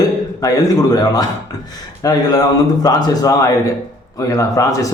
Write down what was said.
நான் எழுதி கொடுக்குறேன் வேணா. ஏன்னா இதில் நான் வந்து ஃப்ரான்சைஸ்லாம் ஆகிருக்கேன், ஓகேங்களா? ஃப்ரான்சைஸ்.